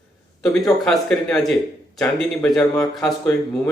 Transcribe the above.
તો મિત્રો, ખાસ કરીને આજે ચાંદીની બજારમાં ખાસ કોઈ મુવમેન્ટ.